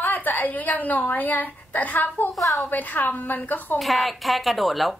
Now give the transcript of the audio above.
อาจจะอายุยังน้อยไงแต่ถ้าพวกเราไปทำมันก็คง แค่กระโดดแล้ว